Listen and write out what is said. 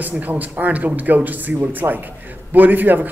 In comics aren't going to go just to see what it's like. But if you have a